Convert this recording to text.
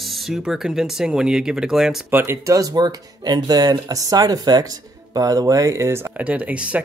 Super convincing when you give it a glance, but it does work. And then a side effect, by the way, is I did a